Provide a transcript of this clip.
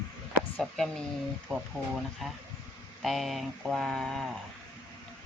ผักสดก็มีถั่วพูนะคะ แตงกวา